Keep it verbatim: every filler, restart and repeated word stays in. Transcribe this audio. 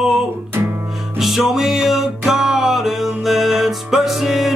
Show me a garden that's bursting.